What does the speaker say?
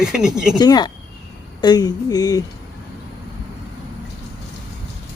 ขึ้นจริง จริงอ่ะ เอ้ย